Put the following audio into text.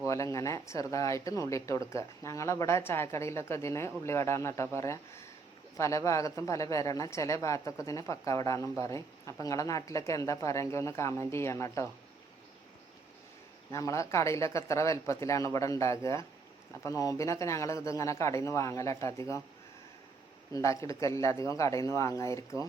പോലെ ഇങ്ങനെ ചെറുതായിട്ട് നുള്ളിയിട്ട് കൊടുക്കുക. ഞങ്ങളിവിടെ ചായക്കടയിലൊക്കെ ഇതിന് ഉള്ളിവട എന്ന് കേട്ടോ പറയാം. പല ഭാഗത്തും പല പേരാണ്. ചില ഭാഗത്തൊക്കെ ഇതിന് പക്കവട എന്നും പറയും. അപ്പം നിങ്ങളെ നാട്ടിലൊക്കെ എന്താ പറയുമെങ്കിൽ ഒന്ന് കമൻറ്റ് ചെയ്യണം കേട്ടോ. നമ്മളെ കടയിലൊക്കെ എത്ര വലുപ്പത്തിലാണ് ഇവിടെ ഉണ്ടാകുക. അപ്പോൾ നോമ്പിനൊക്കെ ഞങ്ങൾ ഇതിങ്ങനെ കടയിൽ നിന്ന് വാങ്ങലാട്ടോ, അധികം ഉണ്ടാക്കിയെടുക്കലില്ല, അധികം കടയിൽ നിന്ന് വാങ്ങായിരിക്കും.